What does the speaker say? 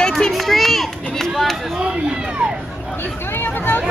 Team Street. He's doing it with no.